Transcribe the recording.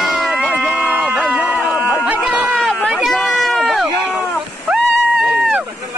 Bajau, bajau, bajau.